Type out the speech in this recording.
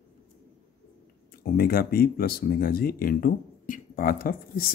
Omega p plus omega g into path of.